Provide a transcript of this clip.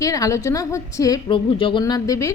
এর আলোচনা হচ্ছে প্রভু জগন্নাথ দেবের।